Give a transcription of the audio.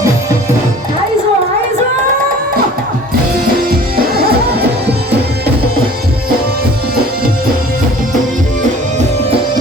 Iso iso.